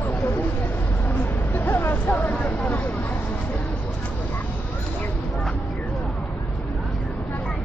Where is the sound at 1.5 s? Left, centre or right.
Left.